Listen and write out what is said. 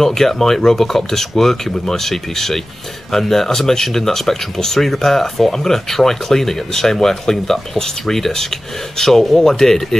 Not get my RoboCop disc working with my CPC, and as I mentioned in that Spectrum Plus 3 repair, I thought I'm going to try cleaning it the same way I cleaned that Plus 3 disc. So all I did